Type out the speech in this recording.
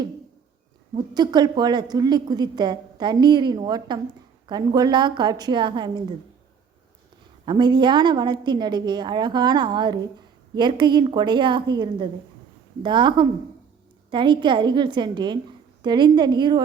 முத்துக்கள் போல துள்ளி குதித்த தண்ணீரின் ஓட்டம் கண்கொள்ளா காட்சியாக அமைந்தது. அமைதியான வனத்தின் நடுவே அழகான ஆறு இயற்கையின் கொடையாக இருந்தது. தாகம் தணிக்க அருகில் சென்றேன். தெளிந்த நீரோட்டம்.